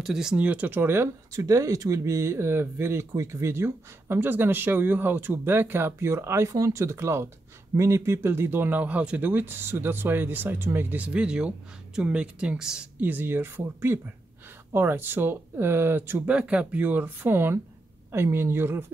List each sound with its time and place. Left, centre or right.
0.0 s speech: centre
0.5 s speech: right
1.3 s speech: right; by 12.8 s centre
13.0 s speech: right
16.3 s speech: centre